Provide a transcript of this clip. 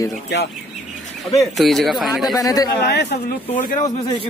क्या अबे तो ये जगह फाइनल पहने थे सब लोग तोड़ के ना उसमें से।